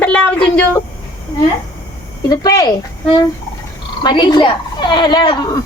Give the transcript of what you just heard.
ചിഞ്ചു, ഇതിപ്പേ മറ്റേ അല്ല.